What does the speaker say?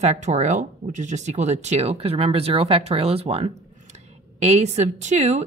Factorial, which is just equal to 2, because remember 0 factorial is 1. A sub 2